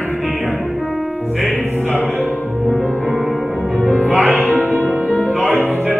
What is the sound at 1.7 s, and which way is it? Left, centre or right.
Music, right.